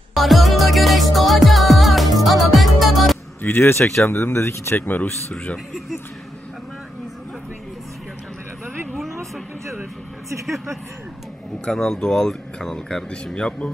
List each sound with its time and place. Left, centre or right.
0.1 s music: centre
3.4 s speech: left
3.8 s speech: centre
4.1 s speech: left
4.8 s speech: left
8.6 s a sound: centre
10.4 s speech: centre
11.6 s speech: centre